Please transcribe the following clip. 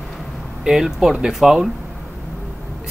Él por default.